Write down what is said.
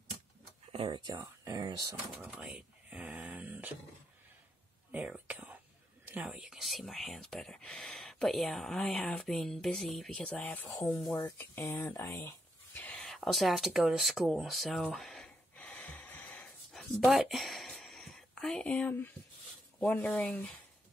There we go. There's some more light, and there we go. Now you can see my hands better. But yeah, I have been busy because I have homework and I also have to go to school, so. But I am wondering.